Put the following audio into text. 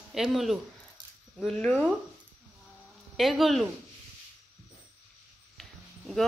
ଏ Molu, Gulu, ଏ ଗୋଲୁ।